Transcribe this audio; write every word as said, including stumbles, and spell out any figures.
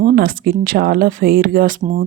నా స్కిన్ చాలా ఫెయిర్గా, స్మూత్.